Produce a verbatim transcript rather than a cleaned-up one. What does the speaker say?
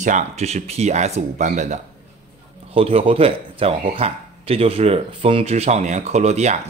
下，这是 P S 五版本的。后退后退，再往后看，这就是《风之少年克罗地亚》。